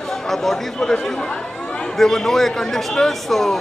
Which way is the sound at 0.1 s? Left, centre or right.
Centre.